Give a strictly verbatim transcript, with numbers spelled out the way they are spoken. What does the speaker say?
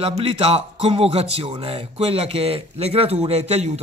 L'abilità convocazione, quella che le creature ti aiutano.